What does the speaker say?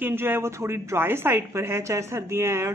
Skin जो है वो थोड़ी ड्राई साइड पर है, चाहे सर्दियां हैं।